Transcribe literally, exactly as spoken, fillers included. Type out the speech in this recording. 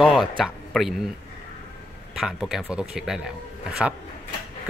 ก็จะปริ้น ผ่านโปรแกรม PhotoCake ได้แล้วนะครับ